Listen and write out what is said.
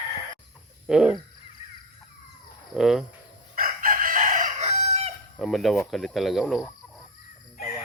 Madawa kadi talaga, no?